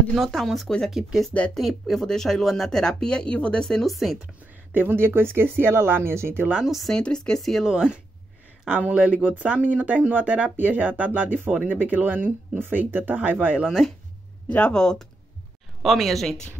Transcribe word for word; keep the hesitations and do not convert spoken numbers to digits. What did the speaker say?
De notar umas coisas aqui, porque se der tempo, eu vou deixar a Eloane na terapia e eu vou descer no centro. Teve um dia que eu esqueci ela lá, minha gente. Eu lá no centro esqueci a Eloane. A mulher ligou, disse, a menina terminou a terapia, já tá do lado de fora. Ainda bem que a Eloane não fez tanta raiva a ela, né? Já volto. Ó, minha gente.